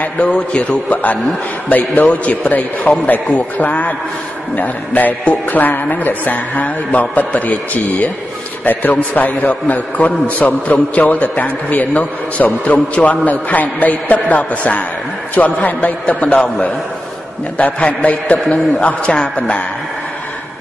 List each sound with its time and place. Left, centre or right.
0.3 s a man's voice: left
5.2 s speech: left
5.6 s a man's voice: left
16.3 s a man's voice: left